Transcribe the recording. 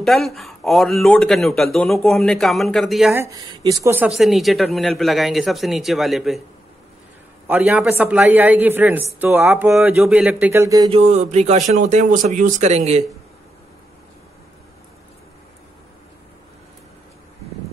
Neutral और load का neutral दोनों को हमने कॉमन कर दिया है। इसको सबसे नीचे टर्मिनल पे लगाएंगे, सबसे नीचे वाले पे। और यहाँ पे सप्लाई आएगी फ्रेंड्स, तो आप जो भी इलेक्ट्रिकल के जो प्रिकॉशन होते हैं वो सब यूज करेंगे।